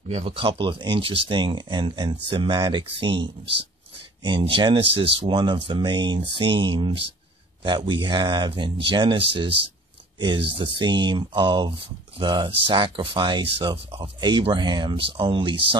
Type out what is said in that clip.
We have a couple of interesting and thematic themes. In Genesis, one of the main themes that we have in Genesis is the theme of the sacrifice of Abraham's only son.